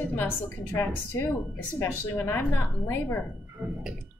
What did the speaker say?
Muscle contracts too, especially when I'm not in labor.